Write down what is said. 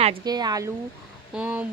আজকে আলু।